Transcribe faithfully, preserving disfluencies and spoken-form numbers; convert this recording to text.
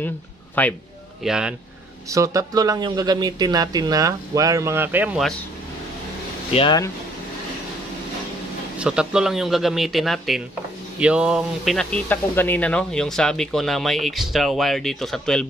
Five. Yan. So tatlo lang yung gagamitin natin na wire mga kayamwas. Yan. So tatlo lang yung gagamitin natin. Yung pinakita ko kanina, no, yung sabi ko na may extra wire dito sa twelve.